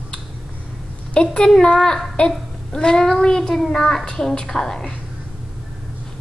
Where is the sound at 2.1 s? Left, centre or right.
Centre.